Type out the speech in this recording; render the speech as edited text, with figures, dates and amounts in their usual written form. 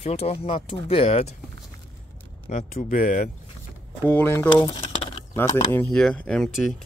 Filter, not too bad. Not too bad. Cooling though, nothing in here, empty.